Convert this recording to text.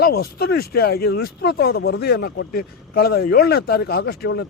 ವಸ್ತುನಿಷ್ಠೆಯಾಗಿ ವಿಸ್ತೃತವಾದ ವರದಿಯನ್ನು ಕೊಟ್ಟು ಕಳೆದ 7ನೇ ತಾರೀಕು, ಆಗಸ್ಟ್ 7ನೇ.